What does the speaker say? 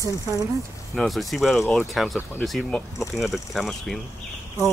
In front of it? No, so you see where all the cams are. You see looking at the camera screen? Oh.